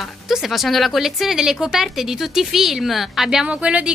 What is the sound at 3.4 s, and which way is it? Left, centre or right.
Speech, centre.